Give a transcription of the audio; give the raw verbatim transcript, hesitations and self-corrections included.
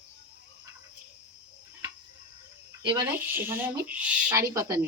এবারে এখানে আমি কারি পাতা নিই।